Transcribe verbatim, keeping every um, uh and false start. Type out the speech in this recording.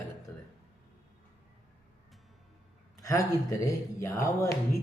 ಆಗುತ್ತದೆ. ಹಾಗಿದ್ದರೆ ಯಾವ ರೀತಿ.